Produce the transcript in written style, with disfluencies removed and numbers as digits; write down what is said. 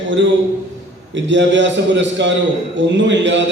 ഒരു വിദ്യാഭ്യാസ പുരസ്കാരമോ ഒന്നുമില്ലാതെ.